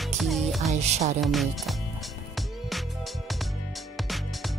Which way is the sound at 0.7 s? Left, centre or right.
Right.